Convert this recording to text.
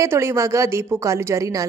ತೊಳೆಯುವಾಗ ದೀಪು ಕಾಲು ಜಾರಿ.